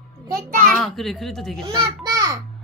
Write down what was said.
됐다. 아, 그래, 그래도 되겠다. 엄마, 아빠.